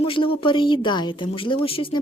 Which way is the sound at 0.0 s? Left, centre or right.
Left.